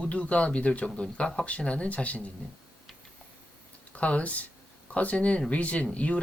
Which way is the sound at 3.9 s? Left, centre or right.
Left.